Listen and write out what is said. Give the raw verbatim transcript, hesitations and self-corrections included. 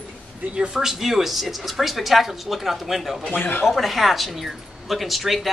The, your first view is it's, it's pretty spectacular just looking out the window, but when you open a hatch and you're looking straight down.